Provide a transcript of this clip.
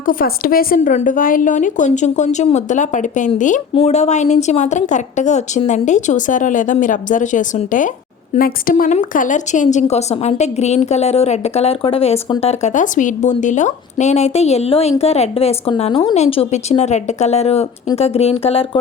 నాకు ఫస్ట్ వేసిన రెండు వాయిల్లోని కొంచెం కొంచెం ముద్దలా పడిపోయింది. మూడో వాయి నుంచి మాత్రం కరెక్ట్గా వచ్చిందండి. చూసారో లేదో మీరు అబ్జర్వ్ చేస్తుంటే. నెక్స్ట్ మనం కలర్ చేంజింగ్ కోసం అంటే green colour, red colour కూడా వేసుకుంటారు కదా స్వీట్ బూందీలో. నేనైతే ఎల్లో ఇంకా రెడ్ వేసుకున్నాను. నేను చూపించిన రెడ్ కలర్ ఇంకా గ్రీన్ కలర్.